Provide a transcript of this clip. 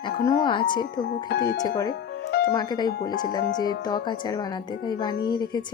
এখনও আছে, তবু খেতে ইচ্ছে করে। তো মাকে তাই বলেছিলাম যে টক আচার বানাতে, তাই বানিয়ে রেখেছে।